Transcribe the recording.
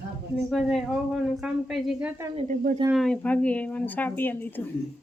ને બધા હવ હવનું કામ કાજી ગયા હતા ને તે બધા અહીં ભાગી આવ્યા અને સા પીએ લીધું.